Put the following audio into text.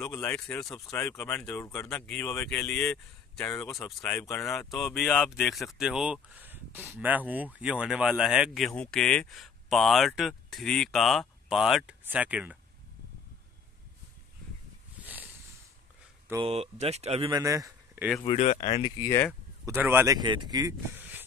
लोग like share subscribe comment जरूर करना। गिव अवे के लिए चैनल को सब्सक्राइब करना। तो अभी आप देख सकते हो मैं हूँ, ये होने वाला है गेहूं के पार्ट 3 का पार्ट सेकंड। तो जस्ट अभी मैंने एक वीडियो एंड की है उधर वाले खेत की।